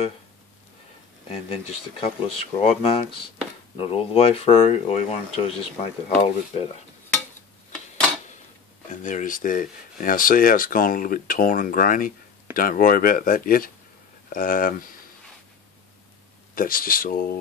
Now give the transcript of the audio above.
And then just a couple of scribe marks, not all the way through. All you want to do is just make it whole a bit better. And there it is there. Now see how it's gone a little bit torn and grainy? Don't worry about that yet. That's just all.